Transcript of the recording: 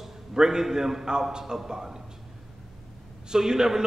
bringing them out of bondage. So you never know.